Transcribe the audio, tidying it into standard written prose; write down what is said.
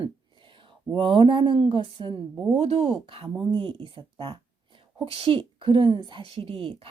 원하는 것은 모두 감흥이 있었다. 혹시 그런 사실이